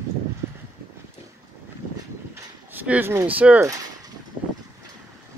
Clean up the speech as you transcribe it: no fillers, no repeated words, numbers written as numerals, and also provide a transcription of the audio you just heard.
Excuse me, sir.